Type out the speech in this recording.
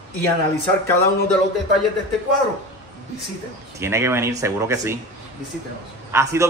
Y analizar cada uno de los detalles de este cuadro, visítenos. Tiene que venir, seguro que sí. Visítenos. Ha sido.